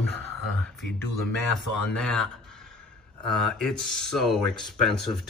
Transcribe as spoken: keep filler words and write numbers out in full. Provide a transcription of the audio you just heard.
Uh, if you do the math on that, uh, it's so expensive.